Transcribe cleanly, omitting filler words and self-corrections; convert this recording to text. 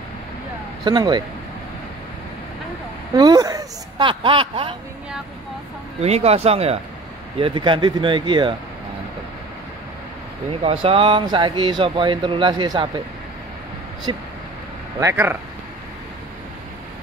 Iya. Seneng kowe? Seneng dong. Wingi aku kosong. Wingi kosong ya? Ya diganti dino iki ya. Mantep. Wingi kosong, saiki iso poin 13 ya apik. Sip. Leker.